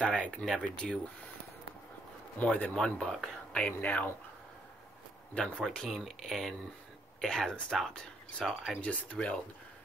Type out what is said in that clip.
Thought I could never do more than one book. I am now done 14 and it hasn't stopped. So I'm just thrilled.